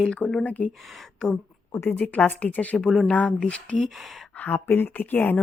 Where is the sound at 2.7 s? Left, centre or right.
Centre.